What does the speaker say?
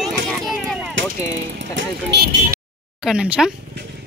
Okay, successful. ఒక్క నిమిషం.